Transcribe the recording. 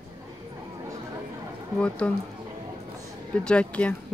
Вот он в пиджаке.